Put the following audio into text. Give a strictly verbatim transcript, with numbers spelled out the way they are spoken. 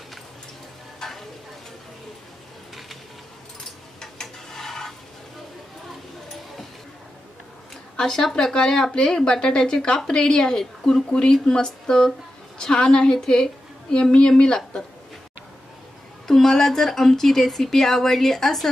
अशा प्रकारे आपले बटाट्याचे काप रेडी आहेत. कुरकुरीत मस्त छान आहेत, हे यम्मी यम्मी लागतात. तुम्हाला जर आमची रेसिपी आवडली असेल.